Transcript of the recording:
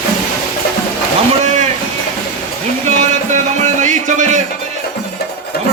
നമ്മുടെ മുൻകാലത്ത് നമ്മളെ നയിച്ചവര്.